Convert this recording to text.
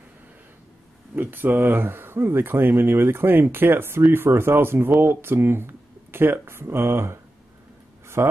It's what do they claim anyway? They claim Cat 3 for 1,000 volts and Cat 5.